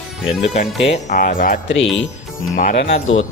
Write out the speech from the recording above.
ఎందుకంటే ఆ రాత్రి మరణదూత.